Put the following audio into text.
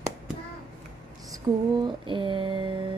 School is.